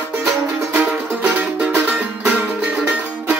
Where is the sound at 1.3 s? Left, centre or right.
Centre.